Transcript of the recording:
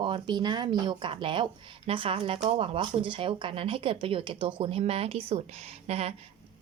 On ปีหน้ามีโอกาสแล้วนะคะ และก็หวังว่าคุณจะใช้โอกาสนั้นให้เกิดประโยชน์แก่ตัวคุณให้มากที่สุดนะคะ